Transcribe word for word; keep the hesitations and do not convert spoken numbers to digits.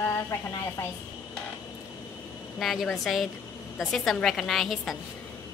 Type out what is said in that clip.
Recognize the face. Now you can see the system recognize his.